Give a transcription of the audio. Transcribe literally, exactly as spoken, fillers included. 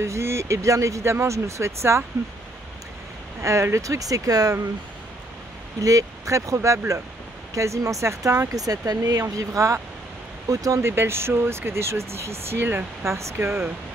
Vie, et bien évidemment je nous souhaite ça. Euh, le truc, c'est que euh, il est très probable, quasiment certain, que cette année on vivra autant des belles choses que des choses difficiles, parce que.